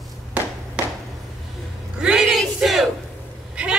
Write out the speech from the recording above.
Greetings to